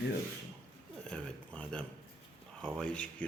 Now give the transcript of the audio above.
Evet, madem hava hiç.